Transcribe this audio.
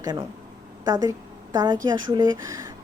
কেন? তারা কি আসলে